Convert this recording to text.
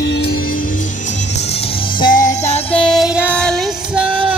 Verdadeira lição.